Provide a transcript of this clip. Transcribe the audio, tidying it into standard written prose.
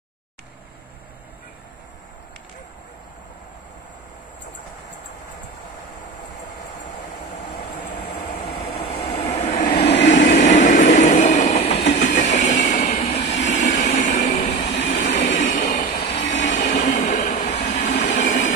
(no speech)